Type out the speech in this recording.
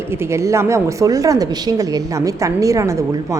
இது எல்லாமே அவங்க சொல்கிற அந்த விஷயங்கள் எல்லாமே தண்ணீரானது உள்வாங்கி.